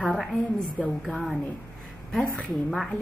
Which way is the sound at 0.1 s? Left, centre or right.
Centre.